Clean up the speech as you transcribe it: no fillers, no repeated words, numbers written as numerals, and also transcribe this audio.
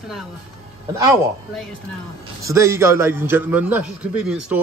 An hour. An hour? Latest an hour. So there you go, ladies and gentlemen. Nash's Convenience Store.